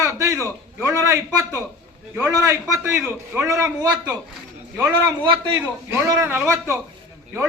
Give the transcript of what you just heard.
15, 720, 725, 730, 735, 740.